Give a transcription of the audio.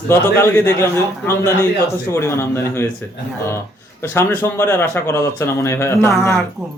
গতকালকে দেখলাম যে আমদানি যথেষ্ট পরিমাণ আমদানি হয়েছে। তো সামনে সোমবারে আর আশা করা যাচ্ছে না মনে হয় ভাই এত আমদানি। না, আর।